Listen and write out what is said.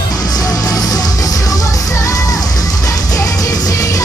절대 숨길 수 없어. 깨지지.